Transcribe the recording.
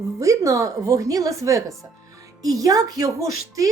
Видно вогні Лас-Вегаса. І як його ж ти